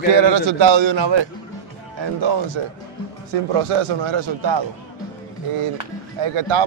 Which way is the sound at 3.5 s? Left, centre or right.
Right.